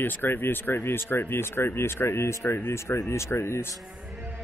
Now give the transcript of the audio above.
Great views, great views, great views, great views, great views, great views, great views, great views.